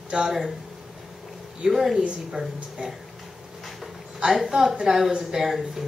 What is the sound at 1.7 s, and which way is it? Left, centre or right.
Speech, centre.